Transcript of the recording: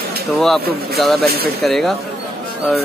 तो वो आपको ज़्यादा बेनिफिट करेगा। और।